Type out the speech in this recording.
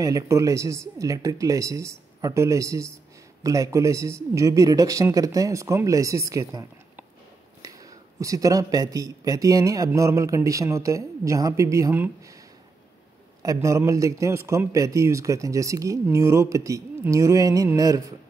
Electrolysis, electric lysis, autolysis, glycolysis, जो भी reduction करते हैं उसको हम लाइसिस कहते हैं। उसी तरह पैथी, पैथी यानी एबनॉर्मल कंडीशन होता है, जहाँ पे भी हम एबनॉर्मल देखते हैं उसको हम पैथी यूज़ करते हैं। जैसे कि न्यूरोपैथी, न्यूरो यानी नर्व।